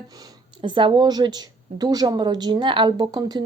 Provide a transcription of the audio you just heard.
założyć dużą rodzinę albo kontynuować.